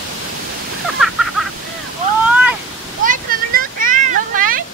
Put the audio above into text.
โอ๊ย โอ๊ยทำไมมันลึกแท้ ลึกไหม